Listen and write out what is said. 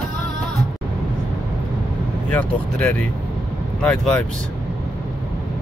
Ja toch, Drerry. Night vibes.